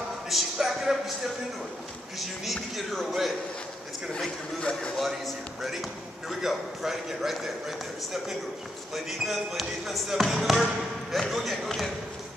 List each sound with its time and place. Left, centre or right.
0.3 s a man's voice: centre
4.6 s speech: left
5.2 s a man's voice: centre